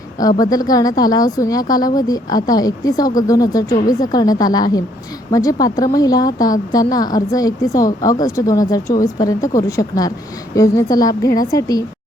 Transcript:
बदल करण्यात आला असून या कालावधी आता 31 ऑगस्ट 2024 करण्यात आला आहे. म्हणजे पात्र महिला आता त्यांना अर्ज 31 ऑगस्ट 2024पर्यंत करू शकणार. योजनेचा लाभ घेण्यासाठी.